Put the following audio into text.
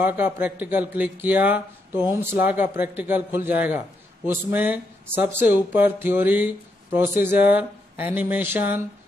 का practical click किया तो ओम्स लॉ का प्रैक्टिकल खुल जाएगा। उसमें सबसे ऊपर theory, procedure, animation,